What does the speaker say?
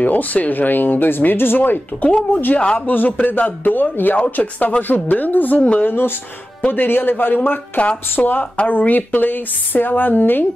Ou seja, em 2018. Como diabos o Predador Yautja, que estava ajudando os humanos, poderia levar em uma cápsula a Ripley se ela nem